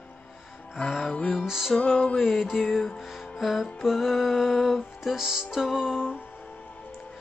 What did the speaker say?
I will soar with you above the storm.